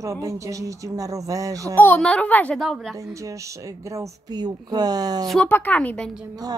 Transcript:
Będziesz jeździł na rowerze. O, na rowerze, dobra. Będziesz grał w piłkę. Z chłopakami będziemy.